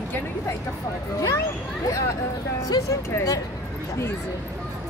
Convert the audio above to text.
Can you take a photo? Yeah. Sì. Ok. Please.